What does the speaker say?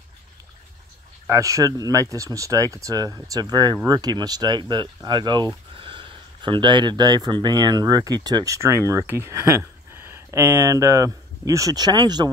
I shouldn't make this mistake. It's a very rookie mistake, but I go from day to day from being rookie to extreme rookie. And you should change the